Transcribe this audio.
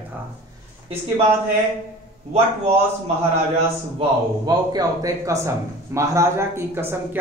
था। इसके बाद है what was Maharaja's vow. Vow क्या होता है? कसम। महाराजा की कसम क्या